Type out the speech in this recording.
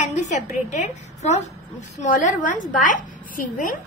Can be separated from smaller ones by sieving.